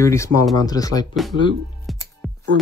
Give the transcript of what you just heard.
Really small amount of this light blue.